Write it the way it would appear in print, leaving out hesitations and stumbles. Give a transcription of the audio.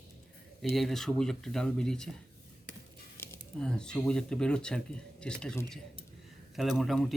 এই যে একটা সবুজ একটা ডাল বেরিয়েছে, হ্যাঁ, সবুজ একটা বেরোচ্ছে আর কি, চেষ্টা চলছে। তাহলে মোটামুটি।